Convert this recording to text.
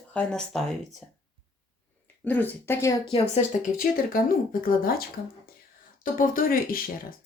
Хай настаюється. Друзі, так як я все ж таки вчителька, ну, викладачка, то повторюю іще раз.